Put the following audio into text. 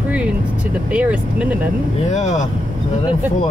Pruned to the barest minimum. Yeah, so they don't fall.